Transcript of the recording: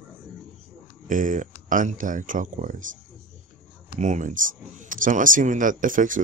a anti-clockwise moments. So I'm assuming that Fx